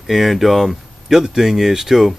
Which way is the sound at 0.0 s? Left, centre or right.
Centre.